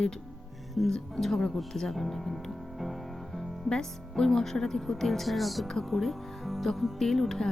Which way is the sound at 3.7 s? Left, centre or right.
Centre.